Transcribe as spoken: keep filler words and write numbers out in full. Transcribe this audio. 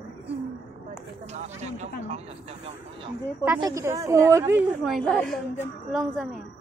Tata kire. Long jump.